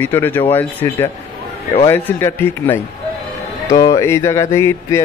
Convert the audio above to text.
ভিতরে যে অয়েল সিলটা ঠিক নাই। তো এই জায়গা থেকেই তেল।